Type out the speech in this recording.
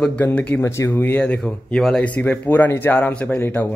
गंदगी मची हुई है। देखो ये वाला एसी भाई पूरा नीचे आराम से भाई लेटा हुआ।